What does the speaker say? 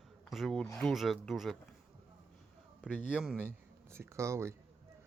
Вживу дуже-дуже приємний, цікавий.